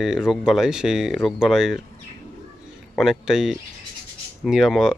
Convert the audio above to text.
রোগবালাই, সেই রোগবালাইয়ের অনেকটাই নিরাময়।